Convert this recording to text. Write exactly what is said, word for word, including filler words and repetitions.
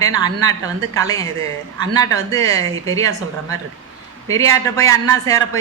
அண்ணாட்ட வந்து கலை இது அண்ணாட்ட வந்து பெரியார் சொல்கிற மாதிரி இருக்குது. பெரியார்கிட்ட போய் அண்ணா சேர போய்.